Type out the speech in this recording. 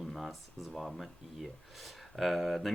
У нас з вами є. На